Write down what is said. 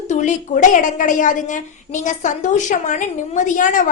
துளி கூட இடம் கிடையாதுங்க. நீங்க சந்தோஷமான நிம்மதியான